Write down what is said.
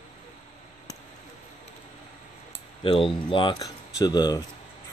It'll lock to the